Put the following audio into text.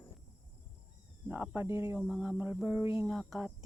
Naa pa diri og mga mulberry nga.